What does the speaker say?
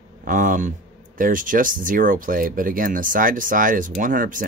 There's just zero play, but again, the side to side is 100%